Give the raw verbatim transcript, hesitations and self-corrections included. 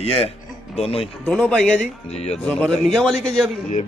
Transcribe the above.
ये दोनों ही। दोनों भाई हैं जी? जी, ये दोनों। जबरदस्त। मियाँ वाली के जी अभी? ये।